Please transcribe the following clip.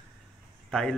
Thailand.